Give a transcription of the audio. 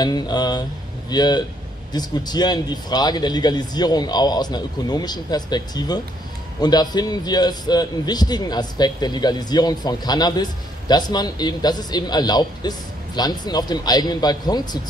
Denn wir diskutieren die Frage der Legalisierung auch aus einer ökonomischen Perspektive. Und da finden wir es einen wichtigen Aspekt der Legalisierung von Cannabis, dass es eben erlaubt ist, Pflanzen auf dem eigenen Balkon zu